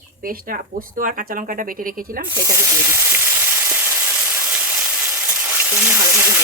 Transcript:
পেস্টটা, পোস্ত আর কাঁচা লঙ্কাটা বেটে রেখেছিলাম, সেইটাকে দিয়ে দিচ্ছি। আমি ভালোভাবে।